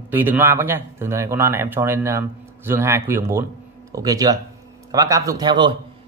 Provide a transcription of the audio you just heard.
Tùy từng loa bác nhé. Thường thường con loa này em cho lên dương 2 quy bằng 4. Ok chưa? Các bác áp dụng theo thôi.